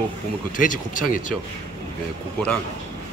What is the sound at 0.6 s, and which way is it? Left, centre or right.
Speech, left.